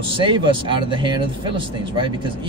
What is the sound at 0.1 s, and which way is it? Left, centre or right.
A man's voice, centre.